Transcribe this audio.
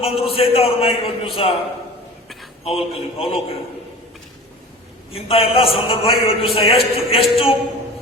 ಬಂದರೂ ಸಹಿತ ಅವ್ರ ಮ್ಯಾಗ ಇವತ್ತು ದಿವಸ ಅವಲೋಕನ. ಇಂಥ ಎಲ್ಲ ಸಂದರ್ಭ ಇವತ್ತು ದಿವಸ ಎಷ್ಟು ಎಷ್ಟು.